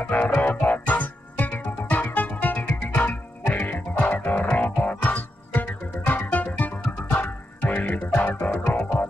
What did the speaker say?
The robots. We are the robots. We are the robots.